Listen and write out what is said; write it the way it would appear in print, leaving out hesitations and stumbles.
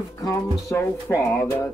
Come so far that.